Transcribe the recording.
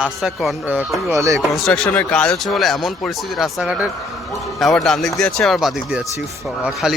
রাস্তা কি বলে কনস্ট্রাকশনের কাজ হচ্ছে বলে এমন পরিস্থিতি রাস্তাঘাটের, আবার ডান দিক দিয়ে যাচ্ছে, আবার বাঁ দিক দিয়ে যাচ্ছি। উফ বাবা, খালি।